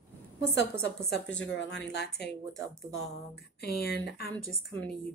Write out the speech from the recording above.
What's up, what's up, what's up? It's your girl Lonnie Latte with a vlog, and I'm just coming to you.